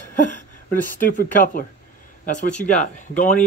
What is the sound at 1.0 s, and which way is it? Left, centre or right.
Speech, left.